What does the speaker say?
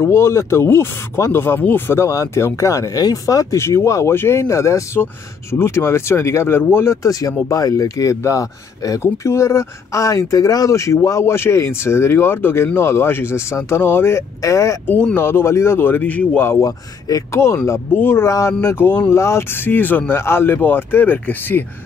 Wallet woof, quando fa woof davanti a un cane. E infatti Chihuahua Chain adesso sull'ultima versione di Keplr Wallet, sia mobile che da computer, ha integrato Chihuahua Chains. Ti ricordo che il nodo AC69 è un nodo validatore di Chihuahua e con la bull run, con l'alt season alle porte, perché sì,